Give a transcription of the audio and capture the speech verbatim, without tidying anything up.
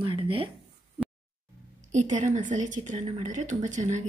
ಮಾಡಿದೆ. ಈ ಥರ ಮಸಾಲೆ ಚಿತ್ರಾನ್ನ ಮಾಡಿದ್ರೆ ತುಂಬ ಚೆನ್ನಾಗಿ.